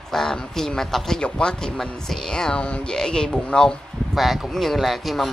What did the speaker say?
Và khi mà tập thể dục á, thì mình sẽ dễ gây buồn nôn, và cũng như là khi mà.